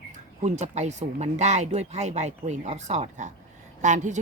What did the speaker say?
คุณจะไปสู่มันได้ด้วยไพ่ใบ Queen of Swords ค่ะ การที่